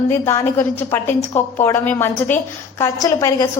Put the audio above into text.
దాని గురించి పట్టించుకోకపోవడమే మంచిది. ఖర్చులు పెరిగే.